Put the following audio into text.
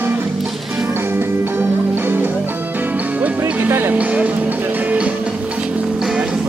Ой, прыгай, Таля.